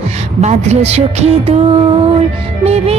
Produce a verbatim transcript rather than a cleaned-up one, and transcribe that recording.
বাঁধলো সখী দোল।